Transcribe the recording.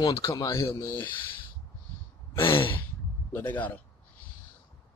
Wanted to come out here, man. Man, look, they got a.